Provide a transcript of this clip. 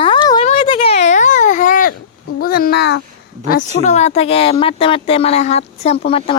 ওই মুখে থেকে। হ্যাঁ, বুঝেন না, মানে ছোটবেলা থেকে মারতে মারতে, মানে হাত শ্যাম্পু মারতে।